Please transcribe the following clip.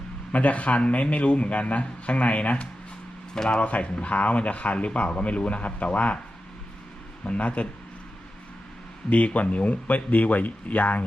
มันจะคันไหมไม่รู้เหมือนกันนะ ข้างในนะ เวลาเราใส่ถุงเท้ามันจะคันหรือเปล่าก็ไม่รู้นะครับ แต่ว่า มันน่าจะ ดีกว่านิ้วไม่ดีกว่ายาง